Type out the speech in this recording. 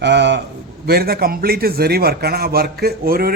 വരുന്ന കംപ്ലീറ്റ് സെറി വർക്കാണ്. ആ വർക്ക് ഓരോരോ